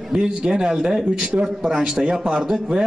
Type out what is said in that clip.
Biz genelde 3-4 branşta yapardık ve